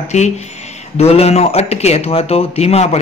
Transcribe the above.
થી દોલનો અટકે અથવા તો ધીમા પડે.